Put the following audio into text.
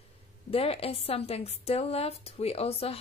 There is something still left. We also